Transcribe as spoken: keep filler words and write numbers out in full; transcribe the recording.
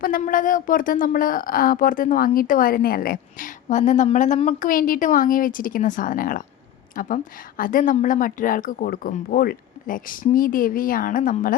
അപ്പം നമ്മളത് പുറത്തുനിന്ന് നമ്മൾ പുറത്തുനിന്ന് വാങ്ങിയിട്ട് വരുന്നതല്ലേ, വന്ന് നമ്മൾ നമുക്ക് വേണ്ടിയിട്ട് വാങ്ങി വെച്ചിരിക്കുന്ന സാധനങ്ങളാണ്. അപ്പം അത് നമ്മൾ മറ്റൊരാൾക്ക് കൊടുക്കുമ്പോൾ ലക്ഷ്മി ദേവിയാണ് നമ്മൾ.